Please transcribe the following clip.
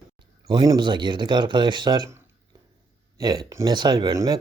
Oyunumuza girdik arkadaşlar. Evet, mesaj bölümü.